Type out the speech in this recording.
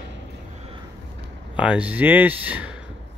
А здесь.